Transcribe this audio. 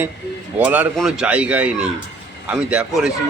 বলার কোনো জায়গাই নেই। আমি দেখো রেসিপি।